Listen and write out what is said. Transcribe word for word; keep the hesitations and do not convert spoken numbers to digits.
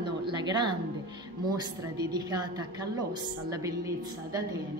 La grande mostra dedicata a Kallos, alla bellezza d'Atene.